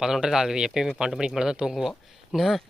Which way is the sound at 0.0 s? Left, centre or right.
Centre.